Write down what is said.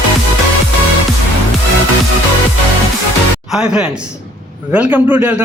Hi friends, welcome to Delta.